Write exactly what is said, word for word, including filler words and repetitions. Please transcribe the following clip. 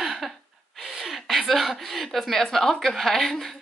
Also, das ist mir erstmal aufgefallen.